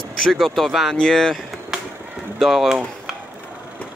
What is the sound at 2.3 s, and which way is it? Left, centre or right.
Speech, centre.